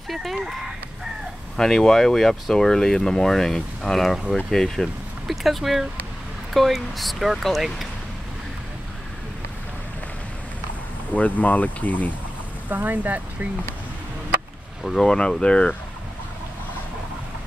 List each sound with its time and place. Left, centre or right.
0.1 s speech: centre
1.6 s speech: centre
11.1 s speech: left
12.6 s speech: right
14.8 s speech: centre
15.0 s speech: centre